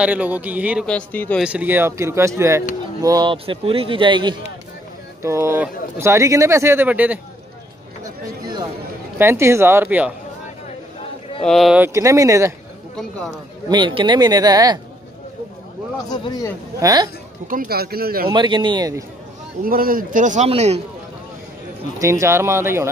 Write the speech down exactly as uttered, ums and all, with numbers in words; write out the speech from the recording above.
सारे लोगों की यही रिक्वेस्ट थी, तो इसलिए आपकी रिक्वेस्ट जो है वो आपसे पूरी की जाएगी। तो उस्ताद जी, कितने पैसे थे ਵੱਡੇ ਦੇ? पैंतीस हज़ार रुपया। कितने महीने का? हुक्म कर। महीने कितने महीने का है? हैं? हुक्म कर, किन्ने? उम्र कितनी है जी? उम्र तेरे सामने। तीन चार माह का ही होना।